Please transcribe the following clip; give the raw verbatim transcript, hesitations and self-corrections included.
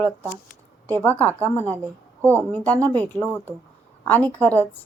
ओळखता? तेव्हा काका म्हणाले, हो, मी त्यांना भेटलो होतो आणि खरंच.